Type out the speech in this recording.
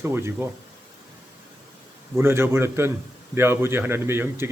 세워지고 무너져 버렸던 내 아버지 하나님의 영적인